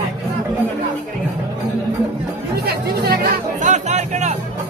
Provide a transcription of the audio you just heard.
Sir ఇక్కడ.